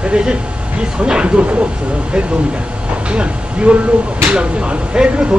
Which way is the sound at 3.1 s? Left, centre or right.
Right.